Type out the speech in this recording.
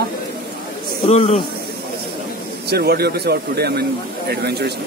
Roll, roll. Sir, what do you have to say about today? I mean, adventures.